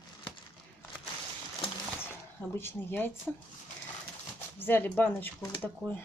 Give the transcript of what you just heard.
Вот, обычные яйца. Взяли баночку вот такой.